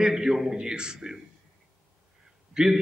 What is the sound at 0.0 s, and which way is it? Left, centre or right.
A man's voice, centre.